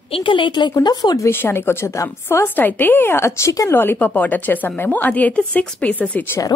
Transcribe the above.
ఇంకా లేట్ లేకుండా ఫుడ్ విషయానికి వచ్చేద్దాం. ఫస్ట్ అయితే chicken lollipop order చేసాం మేము. అది అయితే 6 పీసెస్ ఇచ్చారు.